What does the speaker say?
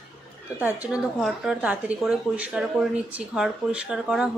তো তার জন্য তো ঘরটর তাড়াতাড়ি করে পরিষ্কার করে নিচ্ছি। ঘর পরিষ্কার করা।